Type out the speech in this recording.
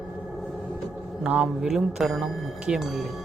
நாம் விழும் தருணம் முக்கியமில்லை.